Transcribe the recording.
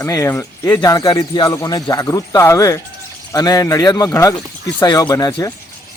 અને એ જાણકારીથી આ લોકોને જાગૃતતા આવે. અને નડિયાદમાં ઘણા કિસ્સા એવા બન્યા છે.